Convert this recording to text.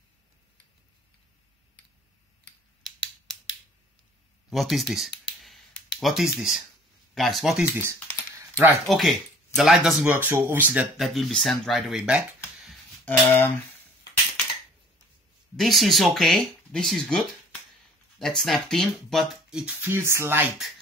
What is this? What is this? Guys, what is this? Right, okay. The light doesn't work, so obviously that will be sent right away back. This is okay. This is good. That snapped in, but it feels light.